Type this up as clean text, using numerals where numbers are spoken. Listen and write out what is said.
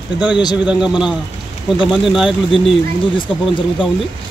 పెద్దగా చేసే విధంగా మన కొంతమంది నాయకులు దీన్ని ముందుకు తీసుకుపోవడం జరుగుతూ ఉంది.